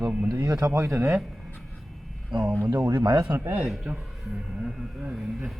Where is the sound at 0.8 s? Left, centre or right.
Right.